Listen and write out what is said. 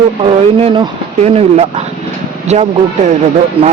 ಇನ್ನೇನು ಏನೂ ಇಲ್ಲ, ಜಾಬ್ಗೆ ಹೋಗ್ತಾ ಇರೋದು.